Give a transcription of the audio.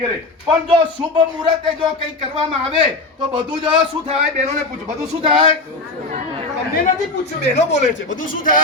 પણ જો શુભ મુહૂર્તે જો કંઈ કરવામાં આવે તો બધું જ શું થાય? બહેનોને પૂછ્યું, બધું શું થાય? તમને નથી પૂછ્યું, બહેનો બોલે છે. બધું શું થાય?